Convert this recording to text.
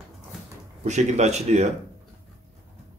Bu şekilde açılıyor.